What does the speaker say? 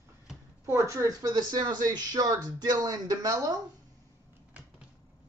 Portraits for the San Jose Sharks, Dylan DeMelo.